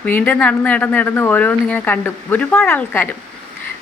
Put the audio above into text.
വീണ്ടും നടന്ന് നടന്ന് നടന്ന് ഓരോന്നിങ്ങനെ കണ്ടു. ഒരുപാട് ആൾക്കാരും.